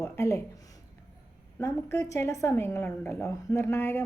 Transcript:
അല്ലേ? നമുക്ക് ചില സമയങ്ങളുണ്ടല്ലോ നിർണായക.